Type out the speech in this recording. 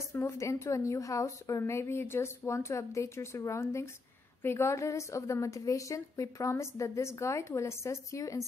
Moved into a new house, or maybe you just want to update your surroundings. Regardless of the motivation, we promise that this guide will assist you in